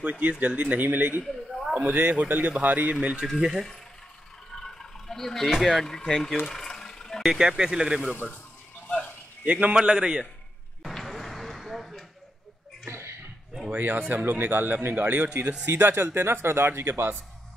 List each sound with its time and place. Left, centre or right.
0.0 s a man's voice: right
1.2 s a sound: centre
1.8 s a man's voice: right
3.3 s speech: centre
4.5 s a sound: centre
5.5 s speech: centre
6.4 s a sound: centre
7.2 s speech: centre
9.4 s speech: right
9.8 s speech: centre
10.8 s a sound: centre
13.7 s a man's voice: right